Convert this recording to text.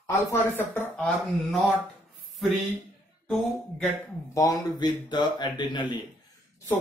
Alpha receptor are not free to get bound with the adrenaline. So